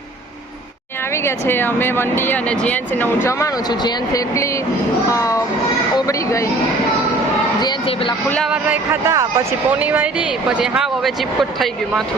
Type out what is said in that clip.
આવી ગયા છે અમે વંડી અને જીએનસીને હું જમાણું છું. જીએનસી એકલી ઓગળી ગઈ. જીએનસી પેલા ફુલાવર રાખ્યા હતા, પછી પોની વાયરી, પછી હાવ હવે ચીપકુટ થઈ ગયું માથું.